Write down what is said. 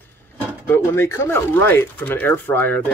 But when they come out right from an air fryer, they